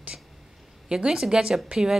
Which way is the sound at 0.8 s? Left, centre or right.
Centre.